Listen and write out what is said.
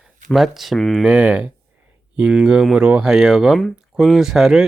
마침내 임금으로 하여금 군사를